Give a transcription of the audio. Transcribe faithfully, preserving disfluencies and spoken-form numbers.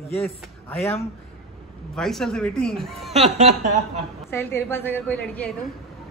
Yes, I am बाईस साल से वेटिंग। साहिल, तेरे पास अगर कोई लड़की आई तो?